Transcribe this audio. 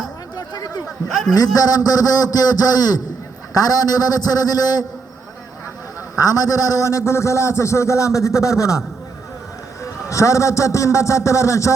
নির্ধারণ করব কে জয়ী, কারণ এভাবে ছেড়ে দিলে আমাদের আরো অনেকগুলো খেলা আছে, সেই খেলা আমরা দিতে পারবো না। সর্বোচ্চ তিনবার ছাড়তে পারবেন।